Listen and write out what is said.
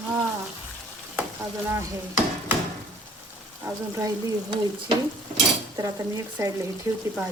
हां, अजून आहे, अजून राहिली व्हायची. तर आता मी एक साईडला ही ठेवते भाजी.